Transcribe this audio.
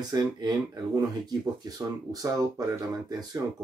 Piensen en algunos equipos que son usados para la mantención,